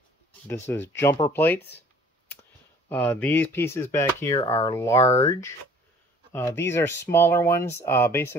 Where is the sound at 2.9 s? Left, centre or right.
Centre.